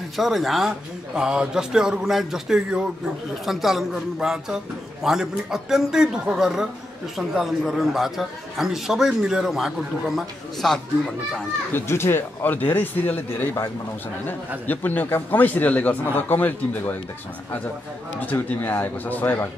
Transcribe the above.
छ र यहाँ जसले अर्गनाइज, जसले यो सञ्चालन गर्नुभएको छ, उहाँले पनि अत्यन्तै दुःख गरेर यो सञ्चालन गरिरहनु भएको छ। हामी सबै मिलेर उहाँको दुःखमा साथ दिउँ भन्न चाहन्छु। यो जुठे अरू धेरै सिरियलले धेरै भाग बनाउँछन् होइन, यो पुण्य काम कमै सिरियलले गर्छन् अथवा कमै टिमले गरेको देख्छौँ। आज जुठेको टिम यहाँ आएको छ, 100 भाग।